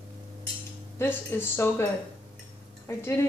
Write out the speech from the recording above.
This is so good. I didn't